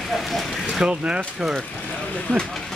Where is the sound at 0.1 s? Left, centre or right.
Centre.